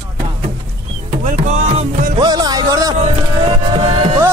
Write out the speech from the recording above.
Welcome. ओ ल high गर्दा।